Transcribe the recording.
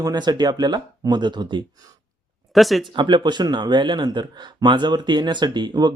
होण्यासाठी आपल्याला मदत होते. तसेच आपल्या पशूंना व्यायल्यानंतर माझावरती येण्यासाठी व